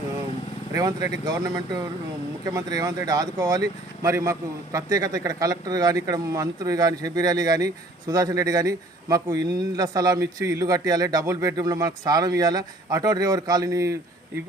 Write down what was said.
Revanth Reddy government, ముఖ్యమంత్రి రేవంత్ రెడ్డి ఆదుకోవాలి. మరి మాకు ప్రత్యేకత ఇక్కడ కలెక్టర్ కానీ, ఇక్కడ మంత్రి కానీ, షబీర్ అలీ కానీ, సుదర్శన్ రెడ్డి కానీ మాకు ఇండ్ల స్థలం ఇచ్చి ఇల్లు కట్టియాలి. డబుల్ బెడ్రూమ్లో మాకు స్థానం ఇవ్వాలి. Auto driver colony.